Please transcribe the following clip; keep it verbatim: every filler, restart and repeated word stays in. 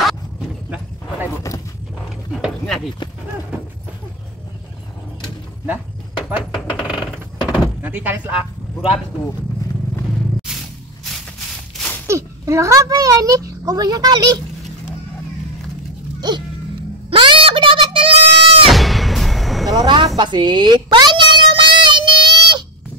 Nah, cepat Ibu. Hmm, ini lagi. Nah, cepat. Nanti ikannya selak, buru habis, Bu. Ih, telur apa ya ini? Kok banyak kali? Ih, Ma, aku dapat telur. Telur apa sih? Banyak loh, Ma, ini.